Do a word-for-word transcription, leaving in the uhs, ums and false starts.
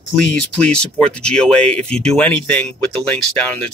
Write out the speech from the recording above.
Please, please support the G O A. If you do anything with the links down in the